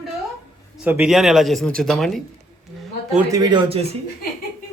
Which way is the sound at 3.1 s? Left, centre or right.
Centre.